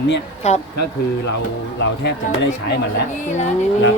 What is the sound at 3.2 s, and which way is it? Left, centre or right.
Speech, left.